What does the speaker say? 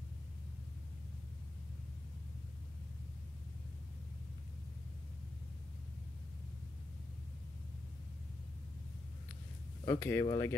Okay, well, I guess.